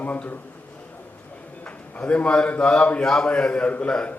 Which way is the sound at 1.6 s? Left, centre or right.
Left.